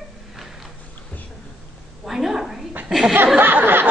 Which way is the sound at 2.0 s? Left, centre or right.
Centre.